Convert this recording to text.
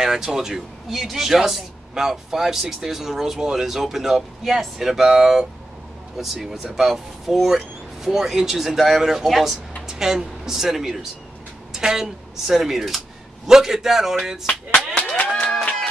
And I told you. You did just tell me. About 5-6 days on the Rosewall, it has opened up. Yes. In about, let's see, what's that? About four inches in diameter, almost 10 centimeters. 10 centimeters. Look at that, audience. Yeah.